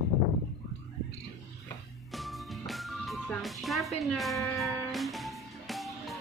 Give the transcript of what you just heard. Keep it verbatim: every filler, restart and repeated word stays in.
Isang sharpener.